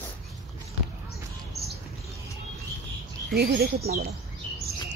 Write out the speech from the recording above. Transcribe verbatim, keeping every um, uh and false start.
नींबू देखो इतना बड़ा।